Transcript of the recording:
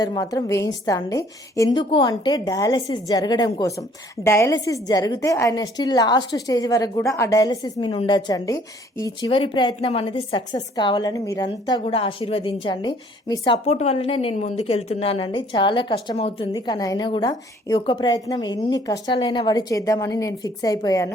మాత్రం వేయిస్తా అండి. ఎందుకు అంటే డయాలసిస్ జరగడం కోసం. డయాలసిస్ జరిగితే ఆయన still last stage వరకు కూడా ఆ డయాలసిస్ మీద ఉండొచ్చండి. ఈ చివరి ప్రయత్నం అనేది సక్సెస్ కావాలని మీరంతా కూడా ఆశీర్వదించండి. మీ సపోర్ట్ వల్లనే నేను ముందుకెళ్తున్నానండి. చాలా కష్టమవుతుంది, కానీ అయినా కూడా ఈ ఒక్క ప్రయత్నం ఎన్ని కష్టాలైనా పడి చేద్దామని నేను ఫిక్స్ అయిపోయాను.